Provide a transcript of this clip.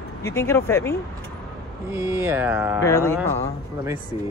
You think it'll fit me? Yeah. Barely, huh? Let me see.